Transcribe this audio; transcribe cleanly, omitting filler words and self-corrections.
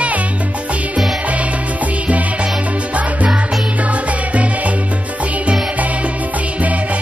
Si me ven, si me ven, voy camino de Belén. Si me ven, si me ven.